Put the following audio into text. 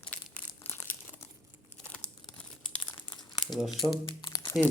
দর্শক, এই।